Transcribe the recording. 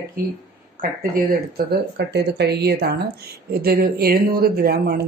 Cut ചെയ്തെടുത്തത്, cut ചെയ്ത് കഴുകിയതാണ്. ഇതൊരു 700 ഗ്രാമാണ്.